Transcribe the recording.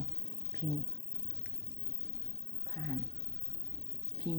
พิมพ์ ผ่าน พิม